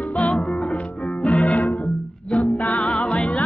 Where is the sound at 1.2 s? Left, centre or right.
Left.